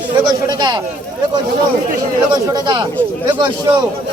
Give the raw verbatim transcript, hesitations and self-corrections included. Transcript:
একুশশো টাকা, একুশশো, একুশশো টাকা, একুশশো।